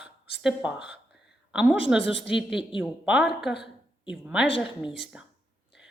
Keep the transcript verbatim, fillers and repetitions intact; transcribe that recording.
степах, а можна зустріти і у парках, і в межах міста.